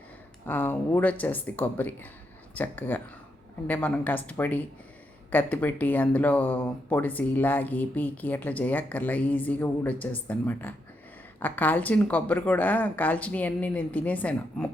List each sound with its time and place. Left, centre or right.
0.4 s speech: centre